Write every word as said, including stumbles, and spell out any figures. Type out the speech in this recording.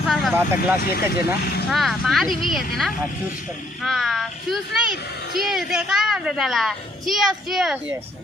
आता ग्लास एकच आहे ना? हा, मग आधी मी घेते ना. हा, चूज कर. हा, चूस नाही, ची ते काय म्हणते त्याला, cheers cheers. Yes.